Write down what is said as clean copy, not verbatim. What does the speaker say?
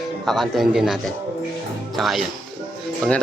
Kakantuhin din natin. Tsaka yun. Pag